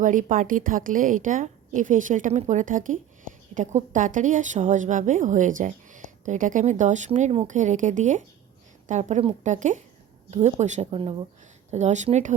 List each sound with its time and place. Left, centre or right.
0.0 s a woman's voice: right